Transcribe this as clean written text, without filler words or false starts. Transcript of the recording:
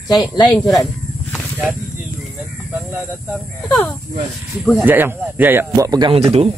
Cari lain corak ni. Cari je dulu, nanti Bangla datang. Sekejap yang. Sekejap, sekejap. Buat pegang macam tu.